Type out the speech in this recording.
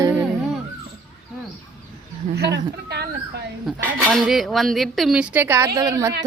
ಒಂದಿಟ್ಟು ಮಿಸ್ಟೇಕ್ ಆತಂದ್ರ ಮತ್ತೆ.